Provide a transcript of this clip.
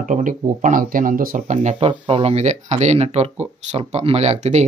Automatic open ಆಗುತ್ತೆ. ನಂದು ಸ್ವಲ್ಪ ನೆಟ್ವರ್ಕ್ ಪ್ರಾಬ್ಲಮ್ ಇದೆ, ಅದೇ ನೆಟ್ವರ್ಕು ಸ್ವಲ್ಪ ಮಳೆ ಆಗ್ತಿದೆ.